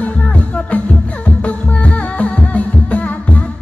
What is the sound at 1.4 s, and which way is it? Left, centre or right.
Music, left.